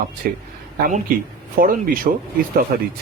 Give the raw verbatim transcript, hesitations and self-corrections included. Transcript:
কাঁপছে, এমনকি ফড়নবিশও ইস্তফা দিচ্ছে।